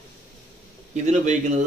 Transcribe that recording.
ഇതിനുപയോഗിക്കുന്നത്.